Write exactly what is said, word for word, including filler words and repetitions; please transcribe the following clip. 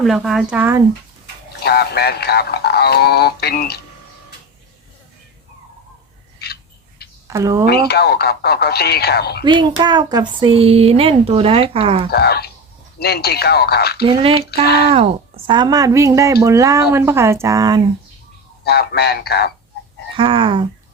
แล้วค่ะอาจารย์ ครับแม่นครับ เอาเป็น ฮัลโหล วิ่งเก้าครับเก้าเก้าสี่ครับ วิ่งเก้ากับสี่เน้นตัวได้ค่ะ ครับ เน้นที่เก้าครับ เน้นเลขเก้าสามารถวิ่งได้บนล่างมันปะคะอาจารย์ ครับแม่นครับ ค่ะ